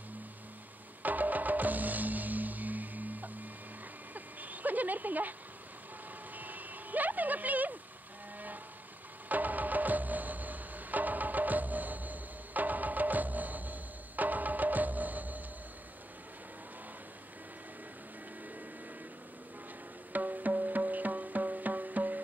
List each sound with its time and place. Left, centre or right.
1.0 s music: right
4.1 s a sound: right
6.3 s reversing beeps: right
9.3 s music: right
20.1 s music: right